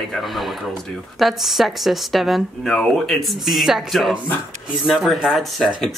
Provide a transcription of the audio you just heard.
I don't know what girls do. That's sexist, Devin. No, it's being dumb. He's never had sex.